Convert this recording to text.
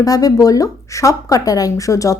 ভাবে বলল, সব কটা রাইম শো।